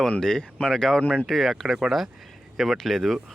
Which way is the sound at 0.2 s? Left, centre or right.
Centre.